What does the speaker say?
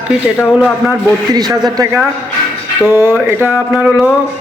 Fit, এটা হলো আপনার 32,000 টাকা। তো এটা আপনার হলো।